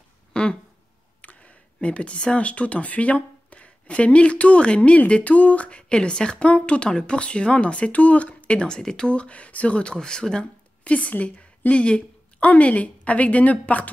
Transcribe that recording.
Mais Petit Singe, tout en fuyant, fait mille tours et mille détours, et le serpent, tout en le poursuivant dans ses tours et dans ses détours, se retrouve soudain ficelé, lié, emmêlé, avec des nœuds partout.